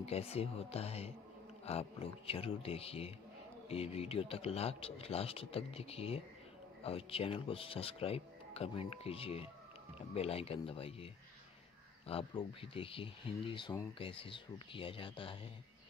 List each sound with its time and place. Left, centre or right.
0.0 s speech: left
12.1 s speech: left